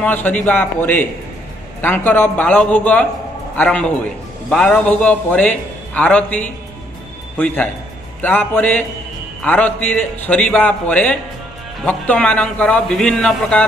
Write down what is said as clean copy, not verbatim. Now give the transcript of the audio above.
ସରିବା ପରେ ତାଙ୍କର ବାଳଭୋଗ ଆରମ୍ଭ ହୁଏ। ବାଳଭୋଗ ପରେ ଆରତି ହୋଇଥାଏ। ତାପରେ ଆରତି ସରିବା ପରେ ଭକ୍ତମାନଙ୍କର ବିଭିନ୍ନ ପ୍ରକାର।